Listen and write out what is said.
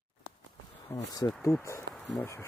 Оце тут, бачиш.